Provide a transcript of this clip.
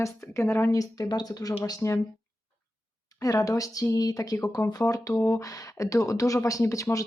Generalnie jest tutaj bardzo dużo właśnie radości, takiego komfortu, dużo właśnie być może.